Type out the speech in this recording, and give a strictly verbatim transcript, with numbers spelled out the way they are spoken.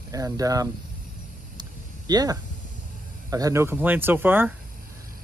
And um, yeah, I've had no complaints so far.